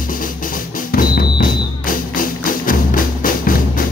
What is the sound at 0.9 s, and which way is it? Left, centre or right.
Music, left.